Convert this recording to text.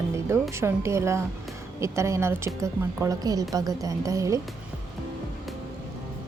ಬಂದಿದ್ದು. ಶುಂಠಿ ಎಲ್ಲ ಈ ಥರ ಏನಾದ್ರು ಚಿಕ್ಕದಾಗಿ ಮಾಡ್ಕೊಳ್ಳೋಕ್ಕೆ ಹೆಲ್ಪ್ ಆಗುತ್ತೆ ಅಂತ ಹೇಳಿ.